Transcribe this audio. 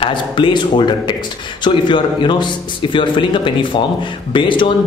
as placeholder text. So if you are, you know, if you are filling up any form based on